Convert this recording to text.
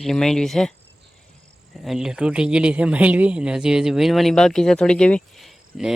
એટલી માંડવી છે, એટલે તૂટી ગયેલી છે માંડવી ને હજી હજી વીણવાની બાકી છે થોડીક એવી ને.